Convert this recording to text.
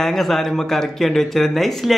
തേങ്ങ സാധനം നമുക്ക് ഇറക്കിയാണ്ട് വെച്ചത് നൈസ്ലി.